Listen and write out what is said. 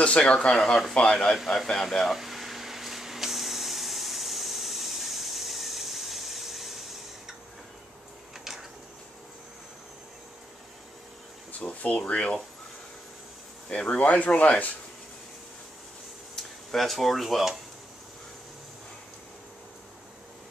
This thing are kind of hard to find, I found out. It's a full reel. And rewinds real nice. Fast forward as well.